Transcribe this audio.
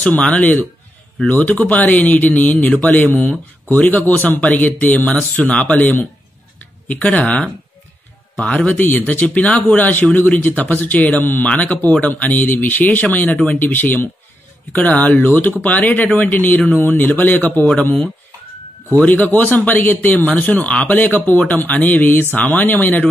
మానలేదు. లోతుకు పారే నీటిని నిలుపలేము, కోరిక కోసం పరిగెత్తే మనస్సు నాపలేము. ఇక్కడ పార్వతి ఎంత చెప్పినా కూడా శివుని గురించి తపస్సు చేయడం మానకపోవటం అనేది విశేషమైనటువంటి విషయము. ఇక్కడ లోతుకు పారేటటువంటి నీరును నిలపలేకపోవటము, కోరిక కోసం పరిగెత్తే మనసును ఆపలేకపోవటం అనేవి సామాన్యమైనటువంటి.